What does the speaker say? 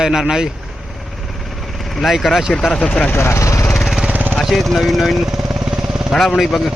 येणार नाही. लाईक करा, शेअर करा, सबस्क्राईब करा. असेच नवीन नवीन घडामोडी.